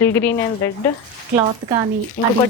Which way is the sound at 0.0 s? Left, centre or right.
Centre.